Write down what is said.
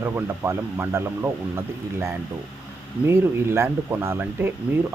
ఎర్రగొండపాలెం మండలంలో ఉన్నది ఈ ల్యాండ్. మీరు ఈ ల్యాండ్ కొనాలంటే మీరు.